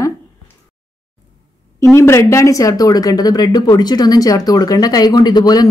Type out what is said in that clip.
ഇനി ബ്രെഡാണ് ചേർത്ത് കൊടുക്കേണ്ടത്. ബ്രെഡ് പൊടിച്ചിട്ടൊന്നും ചേർത്ത് കൊടുക്കേണ്ട, കൈകൊണ്ട് ഇതുപോലെ.